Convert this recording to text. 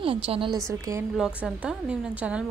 ನನ್ನ ಚಾನಲ್ ಹೆಸರು KN blogs ಅಂತ. ನೀವು ನನ್ನ ಚಾನಲ್.